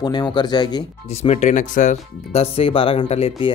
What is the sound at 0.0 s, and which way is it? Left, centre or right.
Speech, centre.